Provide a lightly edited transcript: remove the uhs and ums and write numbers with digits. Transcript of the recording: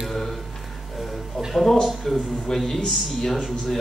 proprement ce que vous voyez ici. Hein. Je vous ai